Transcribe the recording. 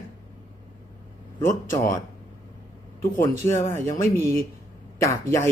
รถจอด ทุกคนเชื่อว่ายังไม่มีกากใย